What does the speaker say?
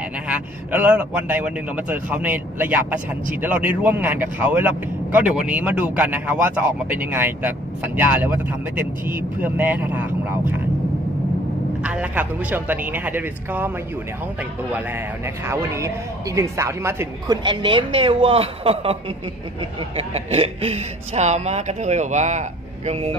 นะคะแล้ววันใดวันหนึ่งเรามาเจอเขาในระยะประชันชิดแล้วเราได้ร่วมงานกับเขาแล้วก็เดี๋ยววันนี้มาดูกันนะคะว่าจะออกมาเป็นยังไงแต่สัญญาเลยว่าจะทำให้เต็มที่เพื่อแม่ทาทาของเราค่ะ เอาละค่ะคุณผู้ชมตอนนี้นะคะเดวิสก็มาอยู่ในห้องแต่งตัวแล้วนะคะ วันนี้อีกหนึ่งสาวที่มาถึงคุณแอนเนเมวอง เช้ามากก็เธอแบบว่ายังง